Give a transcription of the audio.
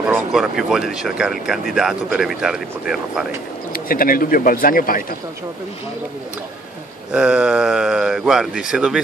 Avrò ancora più voglia di cercare il candidato per evitare di poterlo fare io. Senta, nel dubbio Balzani o Paita? Guardi, se dovessi